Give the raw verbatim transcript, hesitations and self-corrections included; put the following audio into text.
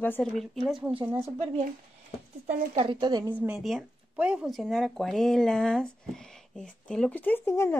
Va a servir y les funciona súper bien. Este está en el carrito de Miss Media. Puede funcionar acuarelas, este, lo que ustedes tengan.